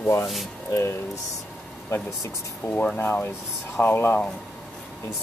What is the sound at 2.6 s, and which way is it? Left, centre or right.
Speech, left.